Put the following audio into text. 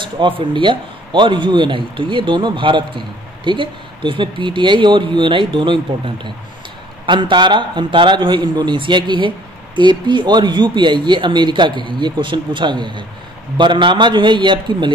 Of India और Uni, तो ये दोनों भारत के हैं, ठीक है। तो इसमें पीटीआई और यूएनआई दोनों इंपॉर्टेंट हैं। अंतारा, अंतारा जो है इंडोनेशिया की है। एपी और यूपीआई ये अमेरिका के हैं, ये क्वेश्चन पूछा गया है। बरनामा जो है ये आपकी।